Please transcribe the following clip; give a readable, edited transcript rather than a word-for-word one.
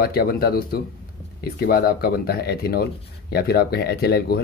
बाद क्या बनता है दोस्तों, इसके बाद आपका बनता है एथेनॉल या फिर आप कहें एथिल अल्कोहल।